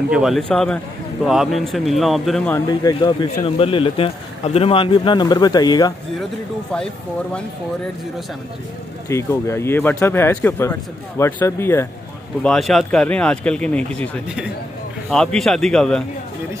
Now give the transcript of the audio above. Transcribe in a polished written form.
उनके वालिद साहब हैं, तो आपने इनसे मिलना। अब्दुलरहमान भाई का एक दफ़ा फिर से नंबर ले लेते हैं। अब्दुलरहमान भी अपना नंबर बताइएगा। 03254148073। ठीक हो गया। ये व्हाट्सअप है इसके ऊपर? व्हाट्सअप भी है। तो बात शात कर रहे हैं आजकल के नहीं किसी से? आपकी शादी कब है? मेरी।